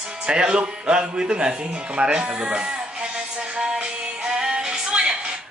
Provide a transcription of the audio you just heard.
Kayak look lagu itu nggak sih yang kemarin? Lagu apa?